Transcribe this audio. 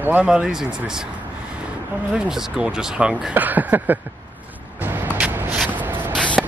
Why am I losing to this? Why am I losing to this gorgeous hunk?